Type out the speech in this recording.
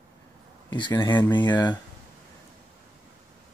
He's going to hand me a